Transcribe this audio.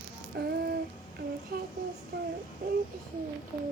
I'm a Pakistan.